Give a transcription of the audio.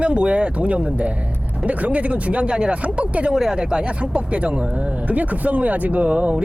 뭐해, 돈이 없는데. 근데 그런 게 지금 중요한 게 아니라 상법 개정을 해야 될 거 아니야? 상법 개정을. 그게 급선무야 지금. 우리.